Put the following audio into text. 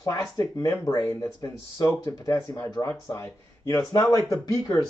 Plastic membrane that's been soaked in potassium hydroxide. You know, it's not like the beakers.